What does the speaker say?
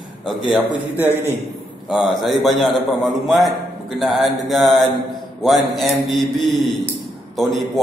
Okey, apa cerita hari ni? Saya banyak dapat maklumat berkenaan dengan 1MDB Tony Pua.